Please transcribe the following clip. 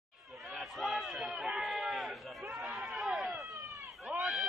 That's what I was trying to think of. Game is up at 10.